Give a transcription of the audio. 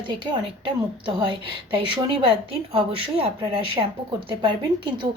থেকে অনেকটা মুক্ত হয়। তাই শনিবার দিন অবশ্যই আপনারা শ্যাম্পু করতে পারবেন, কিন্তু।